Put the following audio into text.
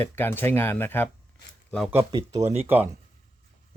ร็จการใช้งานนะครับ เราก็ปิดตัวนี้ก่อน